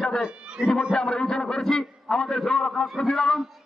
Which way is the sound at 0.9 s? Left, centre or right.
Centre.